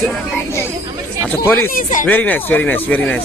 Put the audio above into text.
আচ্ছা, police, very nice, very nice, very nice.